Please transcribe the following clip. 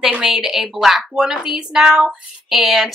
They made a black one of these now, and